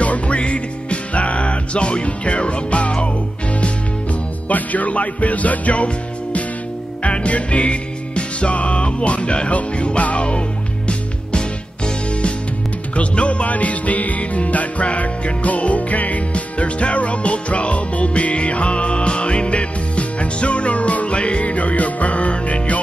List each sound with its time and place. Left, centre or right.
0.0 s music: left
7.0 s music: left